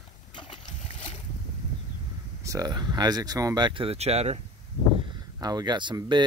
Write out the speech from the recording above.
So Isaac's going back to the chatter. We got some big.